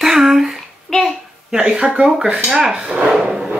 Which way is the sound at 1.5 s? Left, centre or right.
Right.